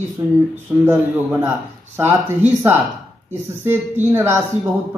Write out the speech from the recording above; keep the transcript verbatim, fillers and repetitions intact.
सुंदर योग बना। साथ ही साथ इससे तीन राशि बहुत।